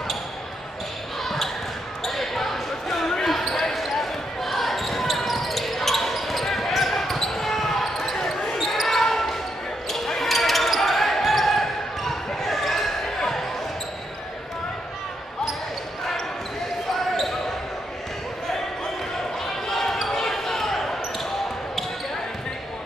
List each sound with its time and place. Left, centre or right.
1.2 s basketball bounce: centre
19.4 s basketball bounce: centre